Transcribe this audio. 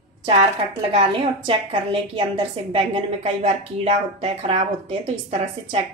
4 cut लगा लें और चेक कर लें कि अंदर से बैंगन में कई बार कीड़ा होता है, खराब होते हैं, तो इस तरह से चेक।